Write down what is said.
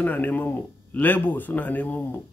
Suna neman mu, Labour suna neman mu.